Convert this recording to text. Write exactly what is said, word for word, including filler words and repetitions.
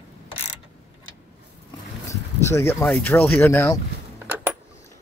So I get my drill here now.